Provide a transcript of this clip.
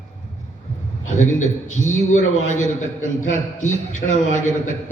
ಅದರಿಂದ ತೀವ್ರವಾಗಿರತಕ್ಕಂಥ, ತೀಕ್ಷ್ಣವಾಗಿರತಕ್ಕಂಥ.